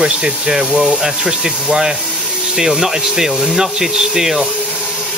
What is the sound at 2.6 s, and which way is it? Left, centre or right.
Speech, centre.